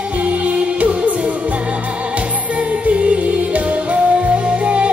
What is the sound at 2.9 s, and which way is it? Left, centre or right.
Music, right.